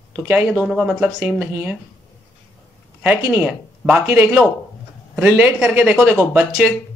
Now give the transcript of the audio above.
तो क्या ये दोनों का मतलब सेम नहीं है? है कि नहीं है? बाकी देख लो, रिलेट करके देखो, देखो बच्चे।